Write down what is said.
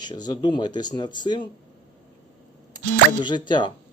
Задумайтесь над цим, так життя.